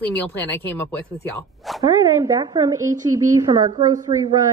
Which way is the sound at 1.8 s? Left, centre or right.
Centre.